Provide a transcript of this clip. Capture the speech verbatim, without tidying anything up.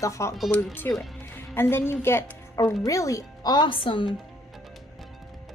the hot glue to it. And then you get a really awesome